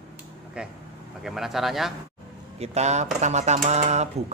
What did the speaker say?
Oke, bagaimana caranya? Kita pertama-tama buka.